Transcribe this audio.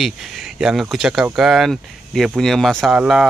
Yang aku cakapkan dia punya masalah.